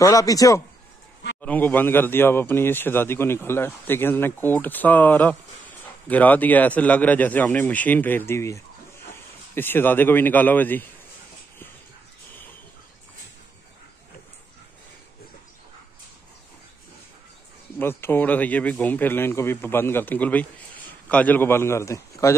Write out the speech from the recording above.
टोला पीछे हो। को बंद कर दिया, अब अपनी इस शहजादी को निकाला है। देखिए इसने कोट सारा गिरा दिया, ऐसे लग रहा है जैसे हमने मशीन फेर दी हुई है। इस शहजादे को भी निकाला हुआ है जी। बस थोड़ा सा ये भी घूम फिर लें, इनको भी बंद करते हैं। गुल भाई काजल को बंद कर दें। काजल।